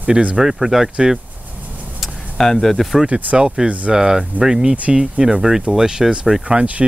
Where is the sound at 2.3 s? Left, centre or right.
Centre.